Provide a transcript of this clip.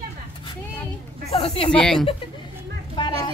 Sí. Solo 100. 100. Para.